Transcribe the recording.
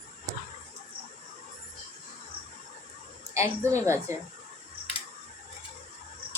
একদমই বাজে।